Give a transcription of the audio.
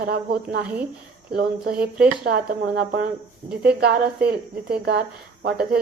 खराब होत नाही. लोणचं हे फ्रेश राहतं, म्हणून आपण जिथे गार असेल, जिथे गार वाटत असेल.